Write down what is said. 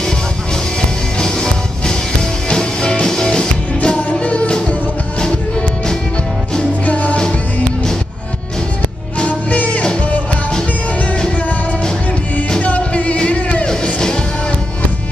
And I knew, oh, I knew you've got me. I feel, oh, I feel the ground beneath our feet and the sky.